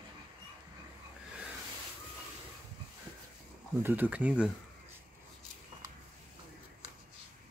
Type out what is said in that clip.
Вот эта книга.